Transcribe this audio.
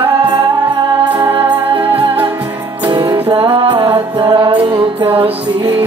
Ku tak tahu kau.